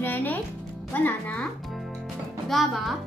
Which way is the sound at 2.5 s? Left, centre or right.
Centre.